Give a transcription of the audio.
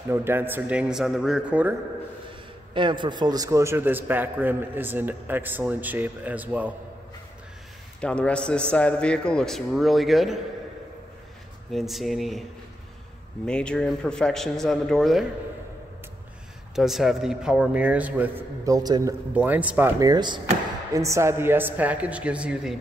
No dents or dings on the rear quarter. And for full disclosure, this back rim is in excellent shape as well. Down the rest of this side of the vehicle looks really good. Didn't see any major imperfections on the door there. Does have the power mirrors with built-in blind spot mirrors. Inside the S package gives you the